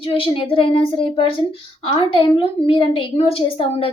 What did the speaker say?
Situation ఎదురైనా సరే ఈ పర్సన్ ఆ టైంలో మీరంటే ఇగ్నోర్ చేస్తూ ఉండొచ్చు.